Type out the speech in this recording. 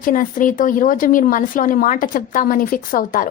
స్త్రీతో ఈరోజు మీరు మనసులోని మాట చెప్తామని ఫిక్స్ అవుతారు.